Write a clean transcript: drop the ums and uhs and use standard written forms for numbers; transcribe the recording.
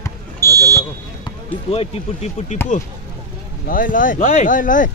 टिपु है, टिपु, टिपु, टिपु। ल है, ल है, ल है। ल है, ल है।